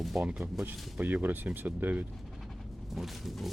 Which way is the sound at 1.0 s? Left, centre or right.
Right.